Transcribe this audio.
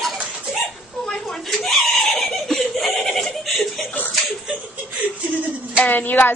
Oh, my horn. And you guys.